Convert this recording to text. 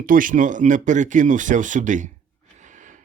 Точно не перекинувся сюди.